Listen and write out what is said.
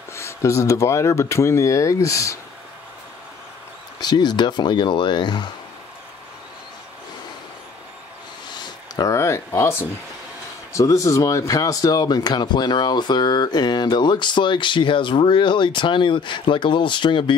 There's a divider between the eggs. She's definitely gonna lay. All right, awesome. So this is my Pastelle. Been kind of playing around with her, and it looks like she has really tiny, like a little string of beads.